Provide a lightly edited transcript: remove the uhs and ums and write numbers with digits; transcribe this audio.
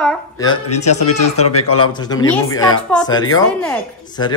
Więc ja sobie często robię, jak Ola coś do mnie mówi, a ja Nie skacz po tym, serio? Synek. Serio?